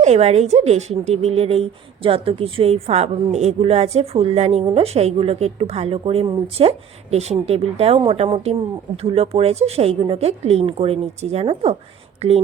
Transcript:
এবার এই যে ড্রেসিং টেবিলের এই যত কিছু এই এগুলো আছে ফুলদানিগুলো, সেইগুলোকে একটু ভালো করে মুছে ড্রেসিং টেবিলটাও মোটামুটি ধুলো পড়েছে, সেইগুলোকে ক্লিন করে নিচ্ছি, জানো তো। ক্লিন।